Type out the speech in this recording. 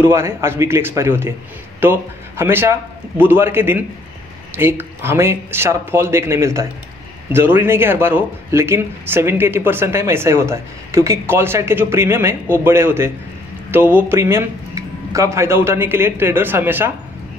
गुरुवार है, आज वीकली एक्सपायरी होती है, तो हमेशा बुधवार के दिन एक हमें शार्प फॉल देखने मिलता है। ज़रूरी नहीं कि हर बार हो, लेकिन 70-80% टाइम ऐसा ही होता है, क्योंकि कॉल साइड के जो प्रीमियम है वो बड़े होते हैं, तो वो प्रीमियम का फ़ायदा उठाने के लिए ट्रेडर्स हमेशा।